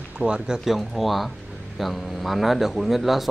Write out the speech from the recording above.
Keluarga Tionghoa yang mana dahulunya adalah